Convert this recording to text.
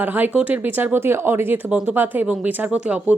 হাইকোর্টের বিচারপতি অরিজিৎ বন্দ্যোপাধ্যায় এবং বিচারপতি অপূর্ব।